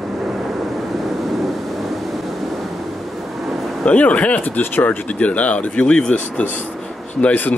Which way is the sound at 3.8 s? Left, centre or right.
Left.